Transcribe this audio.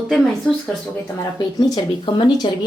પોતે મહેસૂસ કરશો કે તમારા પેટની ચરબી, કમરની ચરબી.